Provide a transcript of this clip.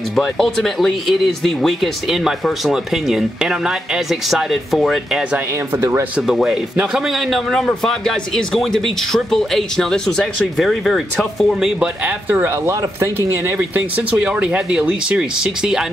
But ultimately, it is the weakest in my personal opinion, and I'm not as excited for it as I am for the rest of the wave. Now, coming in number 5, guys, is going to be Triple H. Now, this was actually very, very tough for me, but after a lot of thinking and everything, since we already had the Elite Series 60, I